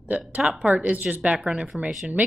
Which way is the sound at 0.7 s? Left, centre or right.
Right.